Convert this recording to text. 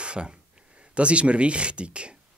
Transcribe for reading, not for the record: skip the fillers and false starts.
Arbeiten. Das ist mir wichtig.